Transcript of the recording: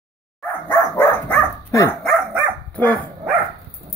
Hey, terug.